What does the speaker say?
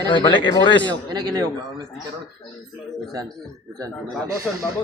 Ay, balik kay Morris. Ina giliyok. Bisan, bisan.